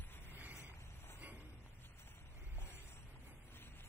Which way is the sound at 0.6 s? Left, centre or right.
Left.